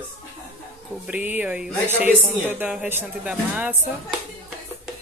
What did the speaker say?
Cobrir aí o recheio com todo o restante da massa.